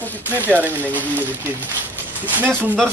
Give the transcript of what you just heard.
तो कितने प्यारे मिलेंगे जी, ये देखिए जी कितने सुंदर।